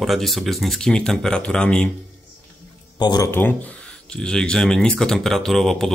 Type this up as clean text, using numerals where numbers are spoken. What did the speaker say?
Poradzi sobie z niskimi temperaturami powrotu, czyli jeżeli grzejemy niskotemperaturowo